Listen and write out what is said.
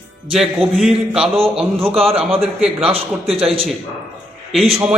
যে গভীর কালো অন্ধকার আমাদেরকে গ্রাস করতে চাইছে, এই সময়।